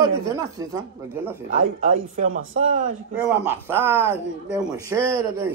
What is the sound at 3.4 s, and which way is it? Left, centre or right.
Speech, centre.